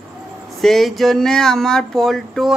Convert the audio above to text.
সেই জন্যে আমার পল্টু।